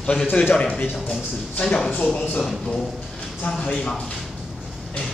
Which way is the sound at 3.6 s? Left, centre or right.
Left.